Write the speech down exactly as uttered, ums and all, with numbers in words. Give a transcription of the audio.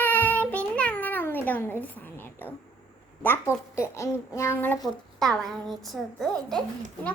പിന്നെ അങ്ങനെ ഒന്നുമില്ല, ഒന്നൊരു സാധനം കേട്ടോ. ഇതാ പൊട്ട്, ഞങ്ങൾ പൊട്ടാ വാങ്ങിച്ചത്. ഇത് പിന്നെ.